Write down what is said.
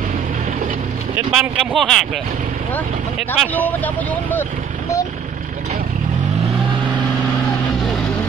เฮ็ดปานกำข้อหักเลย เฮ็ดปาน จับอยู่ มันจับอยู่ มันมืด มันมืด